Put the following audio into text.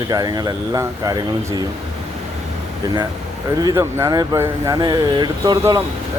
കാര്യങ്ങളെല്ലാ കാര്യങ്ങളും ചെയ്യും. പിന്നെ ഒരുവിധം ഞാൻ എടുത്തോടത്തോളം.